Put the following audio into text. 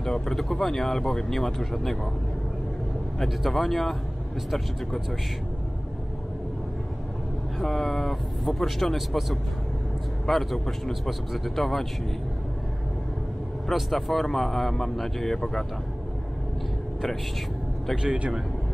Do produkowania, albowiem nie ma tu żadnego edytowania, wystarczy tylko coś w uproszczony sposób, bardzo uproszczony sposób zedytować i prosta forma, a mam nadzieję bogata treść. Także jedziemy.